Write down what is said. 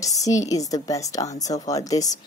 C is the best answer for this.